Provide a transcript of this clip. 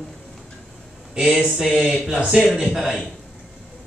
Ese placer de estar ahí.